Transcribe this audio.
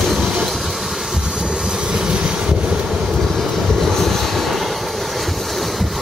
(no speech)